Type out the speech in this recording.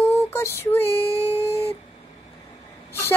Ka-sweet.